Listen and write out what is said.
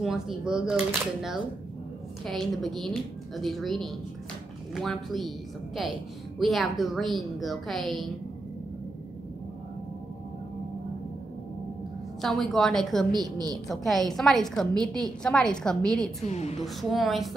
Wants the Virgos to know, okay, in the beginning of this reading. One, please, okay. We have the ring, okay. Some regarding a commitment, okay. Somebody's committed. Somebody's committed to destroying.